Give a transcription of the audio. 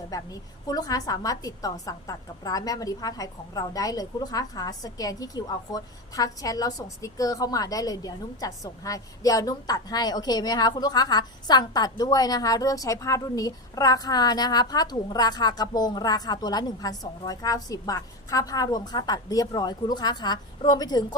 ๆแบบนี้ คุณลูกค้าสามารถติดต่อสั่งตัดกับร้านแม่มะลิผ้าไทยของเราได้เลย คุณลูกค้าขาสแกนที่ QR code ทักแชทแล้วส่งสติกเกอร์เข้ามาได้เลยเดี๋ยวนุ่มจัดส่งให้ เดี๋ยวนุ่มตัดให้โอเคไหมคะคุณลูกค้าคะสั่งตัดด้วยนะคะเลือกใช้ผ้ารุ่นนี้ ราคานะคะ ผ้าถุงราคากระโปรง ราคาตัวละ 1,290 บาท ค่าผ้ารวมค่าตัดเรียบร้อยคุณลูกค้าคะรวมไปถึง